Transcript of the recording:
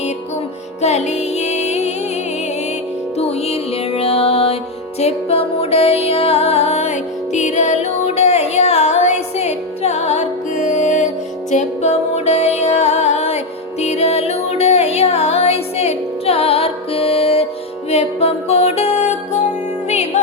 தீர்க்கும் கலியே துயில் எழாய். செப்பமுடையாய் திரளுடையாய் செற்றார்க்கு, செப்பமுடையாய் திரளுடையாய் செற்றார்க்கு வெப்பம் கொடுக்கும்.